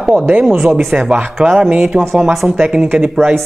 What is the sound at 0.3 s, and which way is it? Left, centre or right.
Speech, right.